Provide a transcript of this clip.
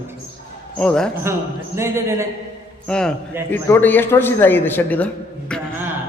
ಹೌದಾ? 15 ದಿನ. ಹಾಂ, ಈ ಟೋಟಲ್ ಎಷ್ಟು ವರ್ಷದಿಂದ ಆಗಿದೆ ಶೆಡ್ ಇದು? ಇದು ಅಣ್ಣ.